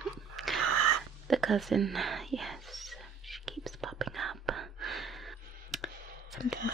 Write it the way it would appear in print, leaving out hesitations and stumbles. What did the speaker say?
The cousin, yes, she keeps popping up. Something.